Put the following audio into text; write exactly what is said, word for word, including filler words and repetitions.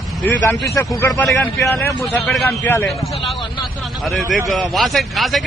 ఇది కనిపిస్తే కూకట్పల్లి కనిపించాలి, మూసాపేట కనిపించాలి. అరే దేఖ్, వాసే కాసే.